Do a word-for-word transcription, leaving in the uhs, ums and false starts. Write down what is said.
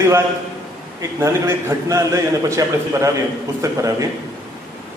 વાત એક નાનકડી ઘટના લઈ અને પછી આપણે પર આવીએ, પુસ્તક પર આવીએ.